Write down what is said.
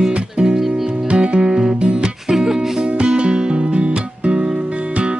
Another rich Indian guy.